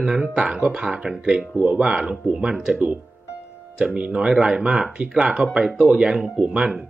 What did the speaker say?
นั้นต่างก็พากันเกรงกลัวว่าหลวงปู่มั่นจะดุ จะมีน้อยรายมากที่กล้าเข้าไปโต้แย้งหลวงปู่มั่น